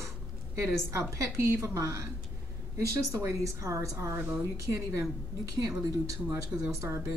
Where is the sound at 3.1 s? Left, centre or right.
Right.